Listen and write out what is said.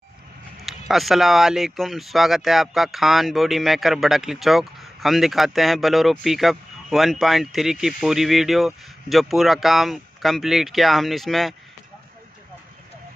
अस्सलाम वालेकुम, स्वागत है आपका खान बॉडी मेकर बड़कली चौक। हम दिखाते हैं बोलेरो पिकअप 1.3 की पूरी वीडियो, जो पूरा काम कंप्लीट किया हमने इसमें।